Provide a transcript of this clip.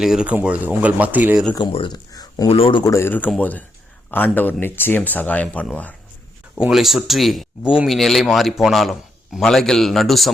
இருக்கும் பொழுது, உங்கள் மத்தியில் இருக்கும் பொழுது, உங்களோடு கூட இருக்கும்போது ஆண்டவர் நிச்சயம் சகாயம் பண்ணுவார். உங்களை சுற்றி பூமி நிலை மாறி போனாலும், மலைகள் நடு.